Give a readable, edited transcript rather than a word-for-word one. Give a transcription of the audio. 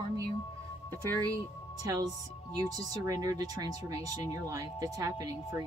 You. The fairy tells you to surrender to transformation in your life that's happening for